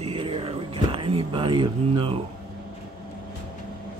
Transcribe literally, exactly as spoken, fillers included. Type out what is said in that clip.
Theater. We got anybody of note?